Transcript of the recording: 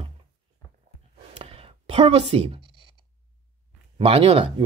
Pervasive, 만연한.